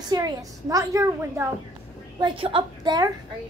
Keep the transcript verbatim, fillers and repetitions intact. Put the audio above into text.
Serious, not your window. Like up there. Are you